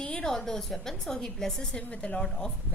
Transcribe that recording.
Need all those weapons, so he blesses him with a lot of